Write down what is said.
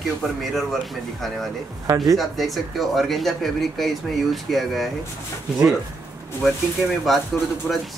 के ऊपर mirror work में दिखाने वाले। हाँ जी। आप देख सकते हो ऑर्गेंजा फैब्रिक का इसमें यूज किया गया है जी। वर्किंग के मैं बात करूँ तो पूरा।